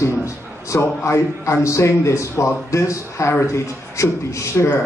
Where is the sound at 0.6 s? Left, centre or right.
Left.